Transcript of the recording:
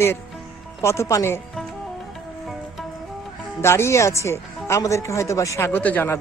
পথপানে দাঁড়িয়ে আছে, আমাদেরকে হয়তো বা স্বাগত জানাবে।